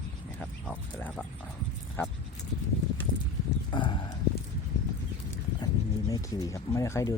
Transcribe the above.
นะครับ ออกไปแล้วก็ ครับ อันนี้เมฆคีรีครับไม่ได้ค่อยดู